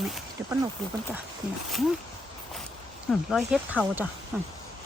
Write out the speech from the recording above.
เดี๋ยวป้านกดูกันจ้ะเนี่ย รอยเห็ดเฒ่าจ้ะ